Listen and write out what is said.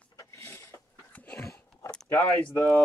Guys, the